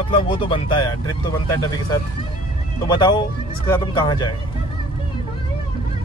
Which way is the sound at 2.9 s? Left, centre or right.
Centre.